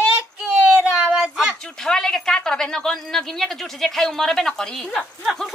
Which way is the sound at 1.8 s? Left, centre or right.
Centre.